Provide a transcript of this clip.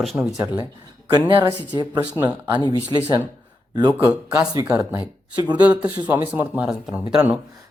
प्रश्न विचारलाय, कन्या राशीचे प्रश्न आणि विश्लेषण लोक का स्वीकारत नाहीत? श्री गुरुदेव दत्त, श्री स्वामी समर्थ महाराज. मित्रांनो.